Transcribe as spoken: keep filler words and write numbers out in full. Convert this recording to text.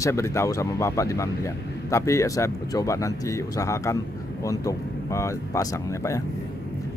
Saya beritahu sama Bapak di mana ya. Tapi saya coba nanti usahakan untuk uh, pasang ya Pak ya.